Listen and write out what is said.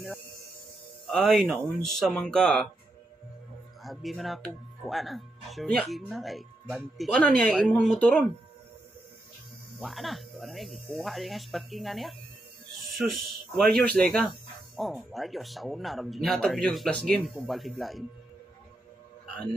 Ay, naunsa man ka. Abi man ako kuan ah. Sure game na kay vantage. Tuan na niya imong motoron. Wa na. Tuan na niya gikuha niya sa parkingan niya. Sus, Warriors day ka. Oh, Warriors sa una ra jud. Nihatag jud plus game. Kung balhig lain.